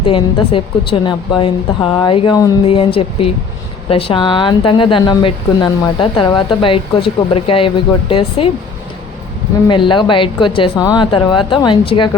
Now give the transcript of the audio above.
ఎంతసేపు కూర్చొని అబ్బా ఎంత హాయిగా ఉంది అని చెప్పి ప్రశాంతంగా దండం పెట్టుకుందనమాట. తర్వాత బయటకు వచ్చి కొబ్బరికాయ అవి కొట్టేసి మేము మెల్లగా బయటకు వచ్చేసాం. ఆ తర్వాత మంచిగా అక్కడ.